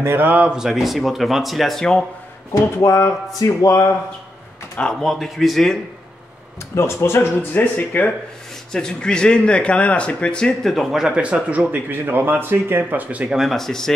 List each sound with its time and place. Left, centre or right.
0.0 s speech: right
0.3 s speech: centre
0.6 s speech: centre
2.5 s speech: left
5.0 s speech: centre
6.7 s speech: left
7.7 s speech: left
8.7 s speech: centre
11.7 s speech: right
13.4 s speech: centre